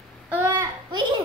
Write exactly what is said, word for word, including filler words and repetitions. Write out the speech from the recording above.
Uh, we can.